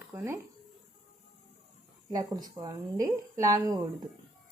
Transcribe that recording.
కొని ఇలా కొలుసుకోవాలండి, లాగకూడదు.